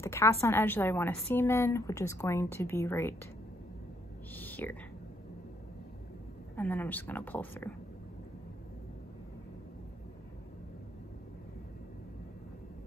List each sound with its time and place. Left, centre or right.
0.0 s a woman's voice: centre
4.4 s a sound: centre
6.5 s a woman's voice: centre